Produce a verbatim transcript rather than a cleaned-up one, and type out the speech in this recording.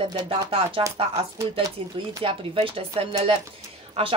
De data aceasta, ascultă-ți intuiția, privește semnele, așa.